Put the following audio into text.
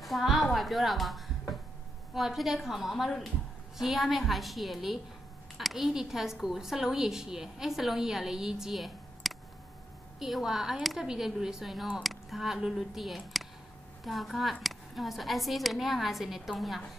ဒါကဟိုပြောတာပါ။ဟိုဖြစ်တဲ့ခါမှာအမတို့ရေးရမယ့်ဟာရှိရလေ။ ED test ကိုစလုံးရည်ရှိရယ်အဲ့စလုံးရည်ကလည်းရေးကြီးရယ်အေးဟို IS တက်ပြီးတဲ့လူတွေဆိုရင်တော့ဒါကလိုလိုတည်ရယ်ဒါကဟိုဆို essay ဆို250နဲ့300။